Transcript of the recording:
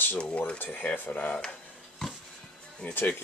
Of water to half of that. And you take